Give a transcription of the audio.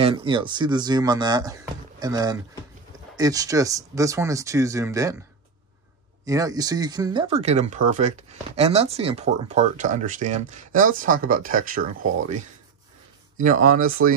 And, you know, see the zoom on that. And then it's just, this one is too zoomed in. You know, so you can never get them perfect. And that's the important part to understand. Now let's talk about texture and quality. You know, honestly,